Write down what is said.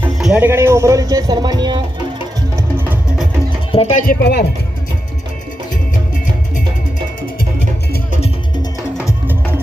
या ठिकाणी उमरोलीचे सन्माननीय प्रकाशजी पवार.